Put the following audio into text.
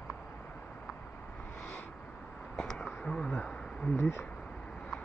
Voilà, здесь.